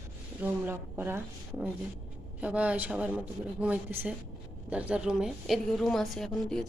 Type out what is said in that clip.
Room lock করা, ওই যে সবাই সবার মতো করে ঘুমাইতেছে যার যার রুমে। এদিকে রুম আছে, এখন ওদিকে।